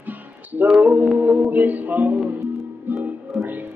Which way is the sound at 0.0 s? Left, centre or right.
Right.